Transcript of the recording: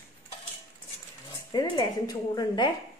ഇതിന് ലേശം ചൂടുണ്ട്.